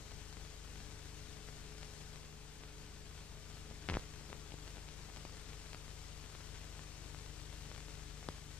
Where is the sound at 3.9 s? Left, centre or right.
Left.